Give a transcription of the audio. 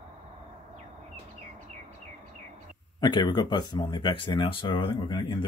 Okay, we've got both of them on their backs there now, so I think we're going to end the